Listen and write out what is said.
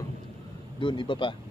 Dun, iba pa.